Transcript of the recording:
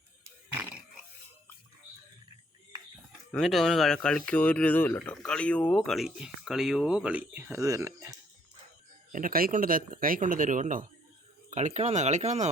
എന്നിട്ട് അവന് കളിക്ക് ഒരു ഇതുമില്ല കേട്ടോ. കളിയോ കളി, കളിയോ കളി, അത് തന്നെ. എന്റെ കൈ കൊണ്ട് തരുമോ കണ്ടോ? കളിക്കണമെന്നാ കളിക്കണമെന്നാ.